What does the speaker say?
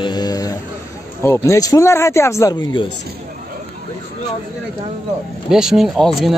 Xo'p, necha pul narx aytyapsizlar bunga o'zi? 5000 ozgina kami bor. 5000 ozgina.